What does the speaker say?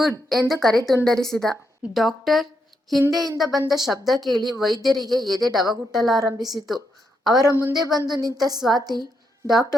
Good ಎಂದು ಕರೆ ತುಂಡರಿಸಿದ. Doctor? ಹಿಂದೆಯಿಂದ ಬಂದ ಶಬ್ದ ಕೇಳಿ ವೈದ್ಯರಿಗೆ ಎದೆ ಡವಗುಟ್ಟಲಾರಂಭಿಸಿತು. ಅವರ ಮುಂದೆ ಬಂದು ನಿಂತ ಸ್ವಾತಿ, ಡಾ.